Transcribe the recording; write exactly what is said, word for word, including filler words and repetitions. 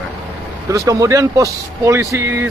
Terus kemudian pos polisi.